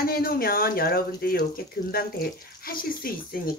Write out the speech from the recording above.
해놓으면 여러분들이 이렇게 금방 하실 수 있으니까.